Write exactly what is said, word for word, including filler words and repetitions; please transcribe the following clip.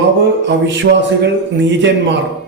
അവിശ്വാസികൾ, നീചന്മാർ.